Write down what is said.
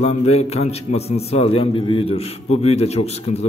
ve kan çıkmasını sağlayan bir büyüdür. Bu büyü de çok sıkıntılı.